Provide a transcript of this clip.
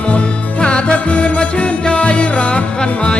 มนถ้าเธอคืนมาชื่นใจรักกันใหม่